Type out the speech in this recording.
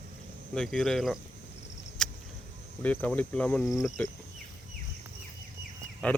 இந்த கீரையெல்லாம் அப்படியே கவனிப்பு இல்லாமல் நின்றுட்டு.